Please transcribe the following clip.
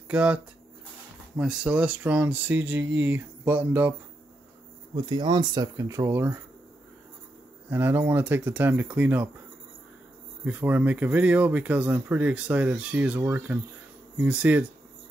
Got my Celestron CGE buttoned up with the OnStep controller, and I don't want to take the time to clean up before I make a video because I'm pretty excited she is working. You can see it.